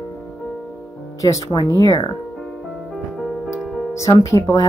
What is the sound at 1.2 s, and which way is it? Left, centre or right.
Speech, left.